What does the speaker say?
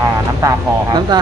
น้ำตาคลอครับ น้ำตา